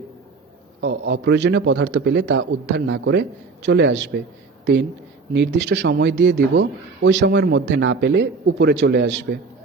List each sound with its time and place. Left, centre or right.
0.8 s a man's voice: right